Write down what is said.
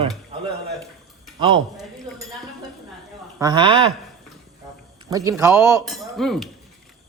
เอาเลยเอาเลย เอา มาหา มากินเขาว